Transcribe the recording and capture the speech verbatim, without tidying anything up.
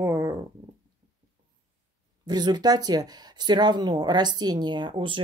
В результате все равно растение уже